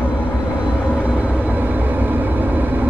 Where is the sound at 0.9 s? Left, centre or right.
Right.